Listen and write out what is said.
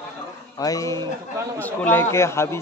भाई, इसको लेके हाबी।